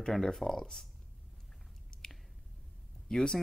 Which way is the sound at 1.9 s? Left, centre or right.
Centre.